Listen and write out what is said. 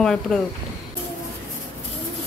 Va el producto.